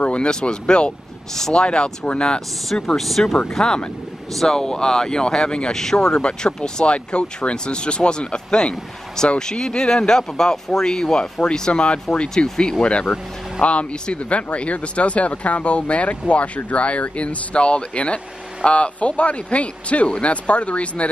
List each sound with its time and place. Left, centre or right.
0.0 s speech: left
1.3 s speech: centre
1.6 s speech: left
3.0 s speech: centre
3.3 s speech: centre
13.6 s speech: left